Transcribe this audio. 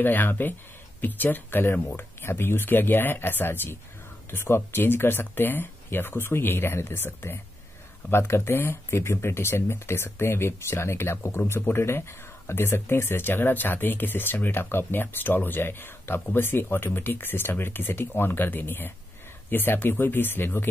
यहाँ पे picture colour mode यहाँ पे यूज किया गया है SRG, तो इसको आप चेंज कर सकते हैं या फिर उसको यही रहने दे सकते हैं। अब बात करते हैं वेब इम्प्लीमेंटेशन में, तो देख सकते हैं वेब चलाने के लिए आपको क्रोम सपोर्टेड है। अब देख सकते हैं अगर आप चाहते हैं कि सिस्टम रेट आपका अपने आप इंस्टॉल हो जाए तो आपको बस ये automatic system rate की सेटिंग ऑन कर देनी है, जैसे आपकी कोई भी लेनोवो के।